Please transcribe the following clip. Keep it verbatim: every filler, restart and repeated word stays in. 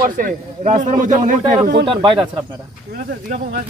রাস্তার মধ্যে অনেক কয়টার বাইরে আছেন আপনারা?